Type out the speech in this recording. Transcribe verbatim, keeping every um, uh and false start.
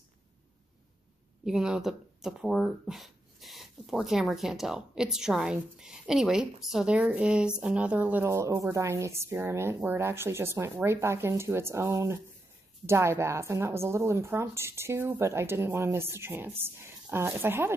Even though the, the poor, the poor camera can't tell. It's trying. Anyway, so there is another little overdyeing experiment where it actually just went right back into its own dye bath, and that was a little impromptu, but I didn't want to miss the chance. Uh, if I have a